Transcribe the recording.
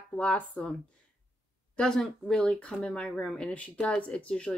Blossom doesn't really come in my room, and if she does, it's usually